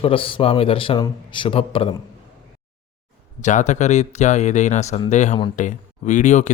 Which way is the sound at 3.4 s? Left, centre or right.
Left.